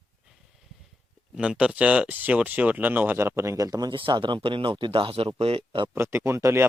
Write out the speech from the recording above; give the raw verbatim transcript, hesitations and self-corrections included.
नंतरच्या शेवट शेवटला नऊ हजारापर्यंत गेला. म्हणजे साधारणपणे नऊ ते दहा हजार रुपये प्रति क्विंटल या.